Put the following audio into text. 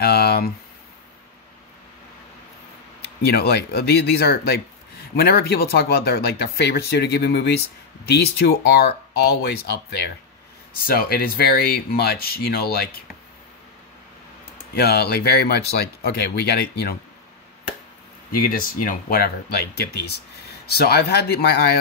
You know, like, these are, like, whenever people talk about their favorite Studio Ghibli movies, these two are always up there. So it is very much, you know, like, very much like, okay, we gotta, you know, you can just, you know, whatever, like, get these. So I've had my eye